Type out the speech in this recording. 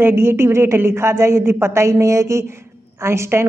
Radiative rate लिखा जाए यदि पता ही नहीं है कि आइंस्टाइन।